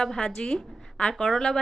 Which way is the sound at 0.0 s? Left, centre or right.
Centre.